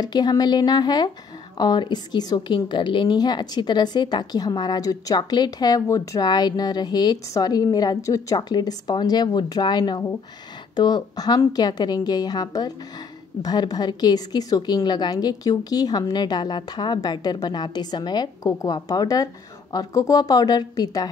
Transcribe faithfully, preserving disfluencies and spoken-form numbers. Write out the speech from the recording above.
के हमें लेना है और इसकी सोकिंग कर लेनी है अच्छी तरह से, ताकि हमारा जो चॉकलेट है वो ड्राई ना रहे, सॉरी मेरा जो चॉकलेट स्पॉन्ज है वो ड्राई ना हो। तो हम क्या करेंगे, यहाँ पर भर भर के इसकी सोकिंग लगाएंगे, क्योंकि हमने डाला था बैटर बनाते समय कोकोआ पाउडर और कोकोआ पाउडर पीता है।